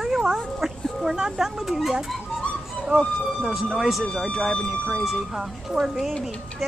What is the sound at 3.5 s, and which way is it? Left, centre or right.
Speech, centre.